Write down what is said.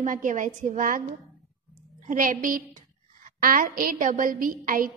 કહેવાય છે વાઘ. Rabbit, RABBIT.